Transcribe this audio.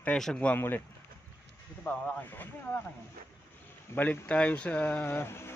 Tayo sa Guam ulit. Dito ba, hawakan ko? Huwag mo yung hawakan yan. Balik tayo sa.